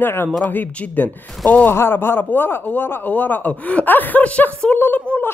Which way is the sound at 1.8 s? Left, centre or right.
Left.